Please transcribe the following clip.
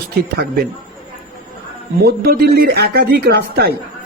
উপস্থিত থাকবেন। মধ্য দিল্লির একাধিক রাস্তায়।